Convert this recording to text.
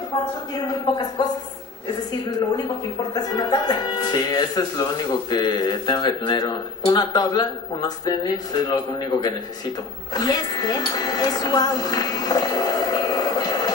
Cuatro tiene muy pocas cosas. Es decir, lo único que importa es una tabla. Sí, eso es lo único que tengo que tener. Una tabla, unos tenis, es lo único que necesito. Y este es su auto.